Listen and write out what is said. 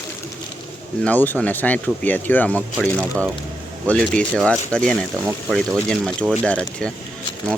960 રૂપિયા થયો આ મગફળીનો ભાવ. ક્વોલિટી વિશે વાત કરીએ ને તો મગફળી તો વજનમાં જોરદાર જ છે.